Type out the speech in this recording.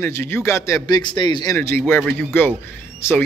Energy. You got that big stage energy wherever you go. So.